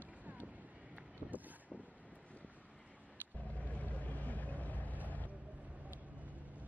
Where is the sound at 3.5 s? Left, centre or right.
Left.